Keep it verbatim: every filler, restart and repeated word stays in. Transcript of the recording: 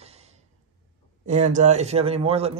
And, uh, if you have any more, let me